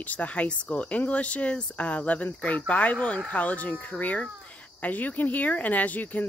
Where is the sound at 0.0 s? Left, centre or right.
Left.